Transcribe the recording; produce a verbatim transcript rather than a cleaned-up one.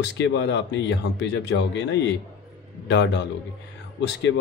उसके बाद आपने यहाँ पे जब जाओगे ना, ये डॉट डालोगे, उसके बाद।